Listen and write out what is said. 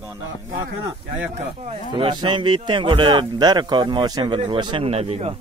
روشن بیتیں گڑا در کاد ماشین، بل روشن نبی۔